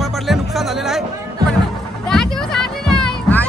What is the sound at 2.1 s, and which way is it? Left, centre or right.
Music, centre.